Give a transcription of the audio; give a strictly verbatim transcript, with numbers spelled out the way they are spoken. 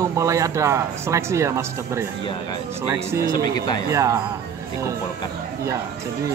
Mulai ada seleksi ya, Mas Dokter ya. Iya, kayaknya seleksi di S M P kita ya. Iya. Dikumpulkan. Iya, jadi.